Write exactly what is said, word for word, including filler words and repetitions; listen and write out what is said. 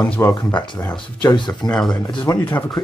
Welcome back to the House of Joseph. Now then, I just want you to have a quick